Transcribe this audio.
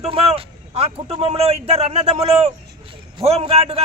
ఆ కుటుంబంలో ఇద్దరు అన్నదమ్ములు హోంగార్డుగా.